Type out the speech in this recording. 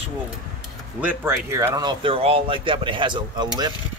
Lip right here. I don't know if they're all like that, but it has a lip.